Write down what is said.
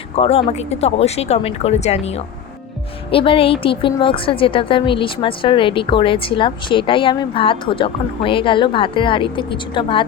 করো, আমাকে কিন্তু অবশ্যই কমেন্ট করে জানিও। এবার এই টিফিন বক্সটা যেটাতে আমি ইলিশ মাছটা রেডি করেছিলাম, সেটাই আমি ভাত যখন হয়ে গেল, ভাতের হাঁড়িতে কিছুটা ভাত।